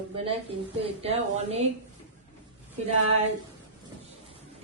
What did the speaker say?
না, কিন্তু এটা অনেক প্রায়।